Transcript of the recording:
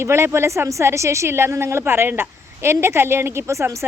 ഇവളെ പോലെ സംസാരശേഷി ഇല്ലാന്ന് നിങ്ങൾ പറയണ്ട. എന്റെ കല്യാണിക്ക് ഇപ്പോൾ സംസാര